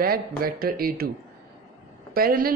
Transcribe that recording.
Drag vector A2. Parallel.